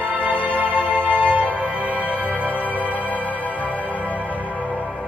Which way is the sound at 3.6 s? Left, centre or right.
Left.